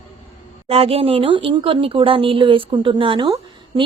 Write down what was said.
అలాగే నేను ఇంకొన్ని కూడా నీళ్లు వేసుకుంటున్నాను.